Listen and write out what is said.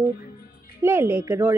လှည့်လည်ကန်တော့